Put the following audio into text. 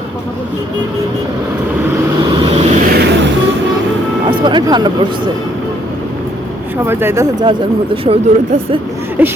আজকে অনেক ঠান্ডা পড়ছে, সবাই যাইতেছে যার যার মতো, সবাই দৌড়াইতেছে। এই।